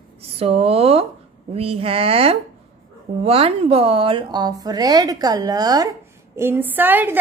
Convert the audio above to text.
So we have one ball of red color inside the